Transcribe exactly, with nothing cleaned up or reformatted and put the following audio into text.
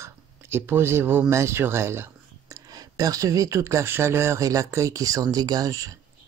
Et posez vos mains sur elle. Percevez toute la chaleur et l'accueil qui s'en dégage.